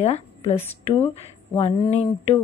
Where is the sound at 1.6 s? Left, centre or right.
Left.